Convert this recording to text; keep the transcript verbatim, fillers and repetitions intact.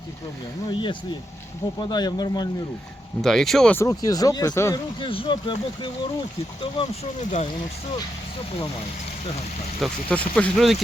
Проблем. Ну, якщо попадає в нормальні руки. Да, якщо у вас руки з жопи, А якщо то руки з жопи або криворукі, то вам що не дай, воно все, все поламається, скажімо так. То, що- то що пишуть люди, які.